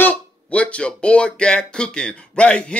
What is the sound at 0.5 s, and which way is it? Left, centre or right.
Speech, left.